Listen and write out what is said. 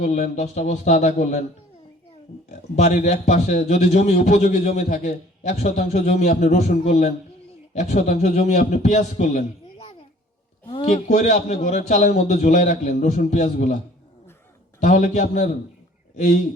করলেন, 10টা বস্তা আদা করলেন, বাড়ির এক পাশে যদি জমি উপযোগী জমি থাকে 1% জমি আপনি রসুন করলেন, 1% জমি আপনি পেঁয়াজ করলেন, কি করে আপনি ঘরের চালের মধ্যে ঝুলাই রাখলেন রসুন পেঁয়াজগুলা, তাহলে কি আপনার এই